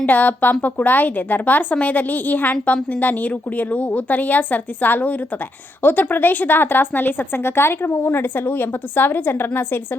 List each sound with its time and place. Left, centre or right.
0.0 s a woman's voice: left